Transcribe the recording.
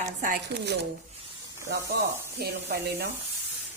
าลทรายครึ่งโล เราก็เทลงไปเลยเนาะ